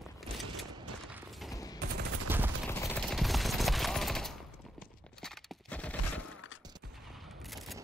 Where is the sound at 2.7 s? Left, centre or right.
Centre.